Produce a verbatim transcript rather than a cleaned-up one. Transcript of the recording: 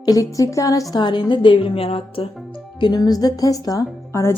Elektrikli araç tarihinde devrim yarattı. Günümüzde Tesla, aracı.